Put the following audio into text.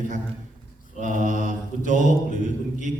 นะครับ คุณโจ๊กหรือคุณกิ๊ก